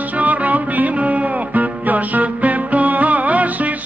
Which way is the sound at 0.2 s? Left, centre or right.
Right.